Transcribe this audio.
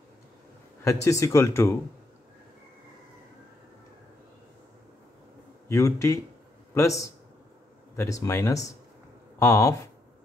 H is equal to ut plus, that is minus of.